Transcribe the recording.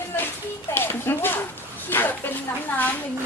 เป็นอะไรขี้แตกเพราะว่าขี้แบบเป็นน้ำๆอย่างนี้